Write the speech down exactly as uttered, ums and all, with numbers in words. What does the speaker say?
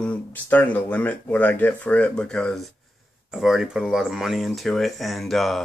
I'm starting to limit what I get for it because I've already put a lot of money into it, and uh,